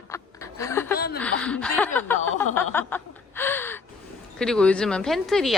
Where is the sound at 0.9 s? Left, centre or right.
Left.